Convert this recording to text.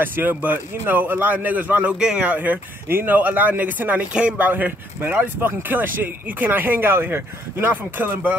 Last year, but you know, a lot of niggas run no gang out here. You know, a lot of niggas 1090 came out here, but all this fucking killing shit, you cannot hang out here. You know, I'm from killing, but.